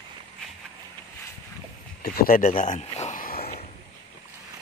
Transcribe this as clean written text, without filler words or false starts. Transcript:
Ito po tayo dadaan.